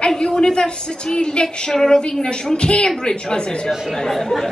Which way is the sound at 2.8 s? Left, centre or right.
Centre.